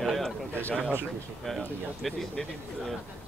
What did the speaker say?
Ja. Nicht ins.